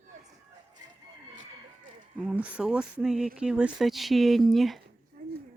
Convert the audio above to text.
Вон сосни, які височенні.